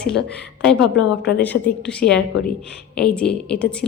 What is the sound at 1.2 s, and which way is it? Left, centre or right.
Speech, left.